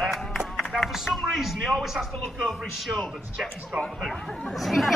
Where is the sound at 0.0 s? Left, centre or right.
Centre.